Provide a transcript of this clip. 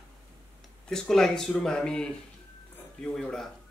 त्यसको लागि सुरुमा हामी यो एउटा।